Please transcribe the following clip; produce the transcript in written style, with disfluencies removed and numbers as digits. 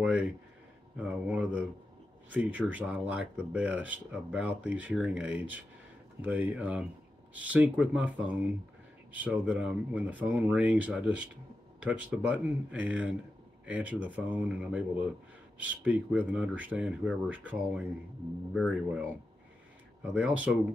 Way, one of the features I like the best about these hearing aids, they sync with my phone so that when the phone rings, I just touch the button and answer the phone, and I'm able to speak with and understand whoever's calling very well. They also